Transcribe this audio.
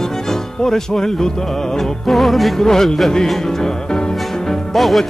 Por eso enlutado por mi cruel desdicha, pago.